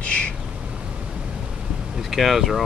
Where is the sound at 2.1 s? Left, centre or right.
Centre.